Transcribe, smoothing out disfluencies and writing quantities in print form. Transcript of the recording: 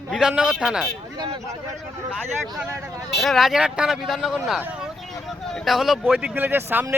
বিধাননগর থানা, এটা রাজারহাট থানা, বিধাননগর না। এটা হলো বৈদিক ভিলেজের সামনে।